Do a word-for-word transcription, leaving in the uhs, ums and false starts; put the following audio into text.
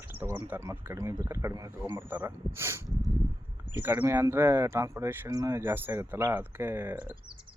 ಅಷ್ಟು ತೊಗೊತಾರೆ. ಮತ್ತು ಕಡಿಮೆ ಬೇಕಾದ್ರೆ ಕಡಿಮೆ ತೊಗೊಂಬರ್ತಾರೆ. ಈ ಕಡಿಮೆ ಅಂದರೆ ಟ್ರಾನ್ಸ್ಪೋರ್ಟೇಷನ್ ಜಾಸ್ತಿ ಆಗುತ್ತಲ್ಲ, ಅದಕ್ಕೆ.